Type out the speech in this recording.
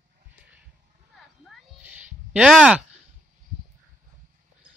Yeah.